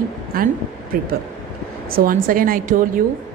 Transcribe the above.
And prepare. So once again I told you.